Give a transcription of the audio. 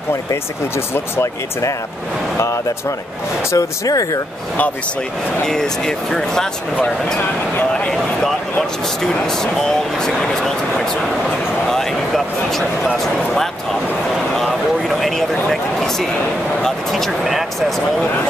Point, it basically just looks like it's an app that's running. So the scenario here, obviously, is if you're in a classroom environment and you've got a bunch of students all using Windows Multipoint Server, and you've got the teacher in the classroom with a laptop, or any other connected PC, the teacher can access all of the